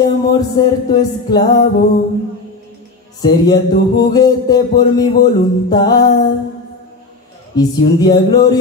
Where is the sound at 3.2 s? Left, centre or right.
Centre.